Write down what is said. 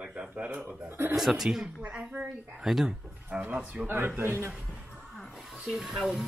Like that better or that better? What's up, T? Whatever you got. How you doing? I don't know, it's your birthday. See how.